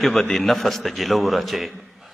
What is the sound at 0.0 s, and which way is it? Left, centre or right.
A man's voice, centre.